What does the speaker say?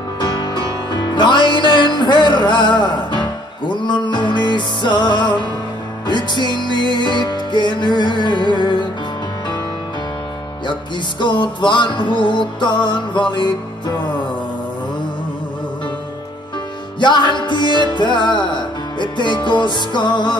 Nainen herää, kun on unissaan yksin itkenyt. Ja kiskot vanhuuttaan valittaa. Ja hän tietää, ettei koskaan.